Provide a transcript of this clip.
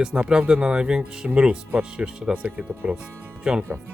Jest naprawdę na największy mróz. Patrzcie jeszcze raz, jakie to proste. Cionka.